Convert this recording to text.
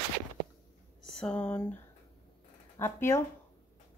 Son apio.